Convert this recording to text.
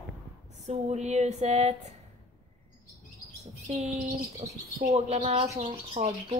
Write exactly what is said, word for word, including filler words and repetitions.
Solljuset. Så fint. Och så fåglarna som har bo.